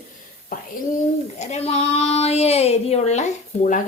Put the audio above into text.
ഭയങ്കരമായ എരിയുള്ള മുളക്.